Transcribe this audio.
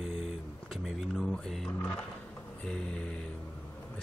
Que me vino en